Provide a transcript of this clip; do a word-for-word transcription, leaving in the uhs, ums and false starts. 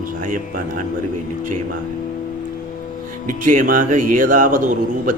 சாயப்பா நான் வருவேன் நிச்சயமாக. நிச்சயமாக ஏதாவது ஒரு ரூப.